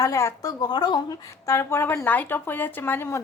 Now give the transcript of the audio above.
তাহলে এত গরম, তারপর আবার লাইট অফ হয়ে যাচ্ছে মাঝে মধ্যে।